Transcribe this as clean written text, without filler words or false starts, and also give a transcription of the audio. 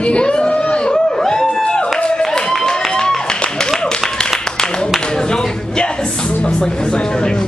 Yes!